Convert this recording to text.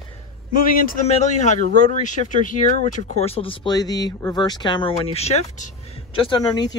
Moving into the middle, you have your rotary shifter here, which of course will display the reverse camera when you shift. Just underneath, you